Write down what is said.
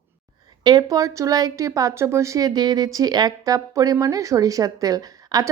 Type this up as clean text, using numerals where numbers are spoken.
এরপর চুলায় একটি পাত্র বসিয়ে দিয়ে দিচ্ছি 1 কাপ পরিমাণে সরিষার তেল।